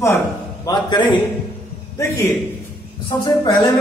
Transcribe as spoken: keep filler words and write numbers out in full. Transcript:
पर बात करेंगे। देखिए, सबसे पहले मैं।